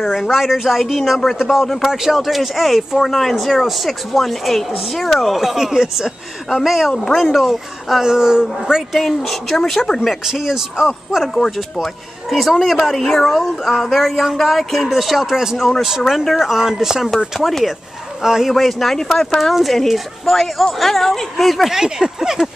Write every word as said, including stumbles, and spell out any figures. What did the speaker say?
And Ryder's I D number at the Baldwin Park Shelter is A four nine zero six one eight zero. He is a, a male brindle uh, Great Dane German Shepherd mix. He is, oh, what a gorgeous boy. He's only about a year old, a very young guy, came to the shelter as an owner's surrender on December twentieth. Uh, he weighs ninety-five pounds, and he's, boy, oh, hello. He's